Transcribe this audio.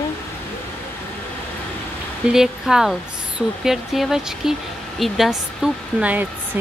Лекал супер, девочки, и доступная.